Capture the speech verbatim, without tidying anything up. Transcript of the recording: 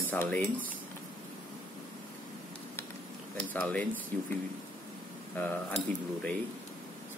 Lensa lens, lensa lens U V uh, anti blue ray.